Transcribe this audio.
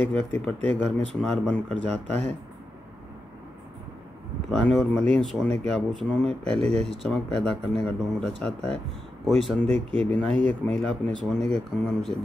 एक व्यक्ति प्रत्येक घर में सुनार बनकर जाता है, पुराने और मलिन सोने के आभूषणों में पहले जैसी चमक पैदा करने का ढोंग रचाता है। कोई संदेह किए बिना ही एक महिला अपने सोने के कंगन उसे।